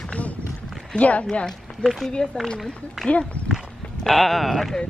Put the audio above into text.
Yeah. The CVS that we went to? Yeah.